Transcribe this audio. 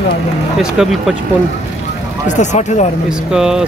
इसका भी 55। इसका 60,000 में। इसका।